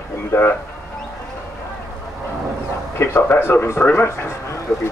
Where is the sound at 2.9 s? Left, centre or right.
Left.